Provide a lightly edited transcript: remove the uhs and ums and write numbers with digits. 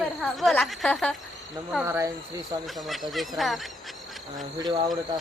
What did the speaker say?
हा, बोला. नमो नारायण, श्री स्वामी समर्थ, जय श्रीराम. व्हिडिओ आवडत.